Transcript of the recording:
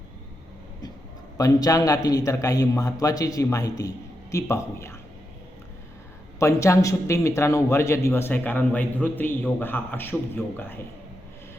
पंचांगातील इतर काही महत्त्वाची जी माहिती ती पाहूया. पंचांगशुद्धी मित्रांनो वर्ज्य दिवस आहे, कारण वैधृती योग हा अशुभ योग आहे.